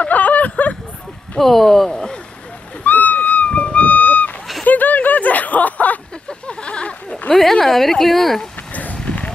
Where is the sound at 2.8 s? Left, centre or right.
Left.